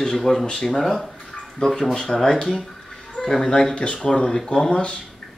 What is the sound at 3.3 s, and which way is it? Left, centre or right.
Speech, centre.